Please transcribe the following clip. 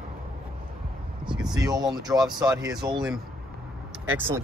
As you can see, all on the driver's side here is all in excellent